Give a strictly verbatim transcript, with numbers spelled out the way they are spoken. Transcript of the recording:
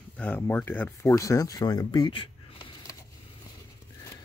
Uh, marked at four cents, showing a beach.